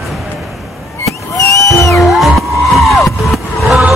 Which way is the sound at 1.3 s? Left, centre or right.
Left.